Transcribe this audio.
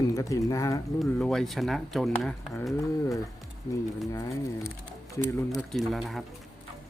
กฐินนะฮะรุ่นรวยชนะจนนะ เออ นี่เป็นไง ชื่อรุ่นก็กินแล้วนะครับ